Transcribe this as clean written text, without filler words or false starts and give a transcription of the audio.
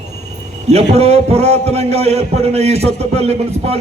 ఎప్పుడో పురాతనంగా ఏర్పడిన ఈ సత్తుపల్లి మున్సిపాలిటీ.